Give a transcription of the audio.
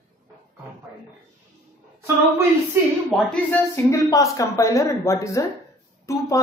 Compiler. So now we will see what is a single pass compiler and what is a two pass.